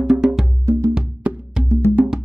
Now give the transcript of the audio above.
(no speech)